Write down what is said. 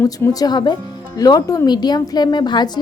মুচমুচে হবে। Low to medium ফ্লেমে ভাজলে।